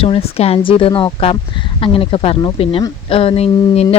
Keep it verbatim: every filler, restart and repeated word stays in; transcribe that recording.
Scan ചെയ്ത് നോക്കാം അങ്ങനെയൊക്കെ പറഞ്ഞു. പിന്നെ നെഞ്ഞിന്റെ.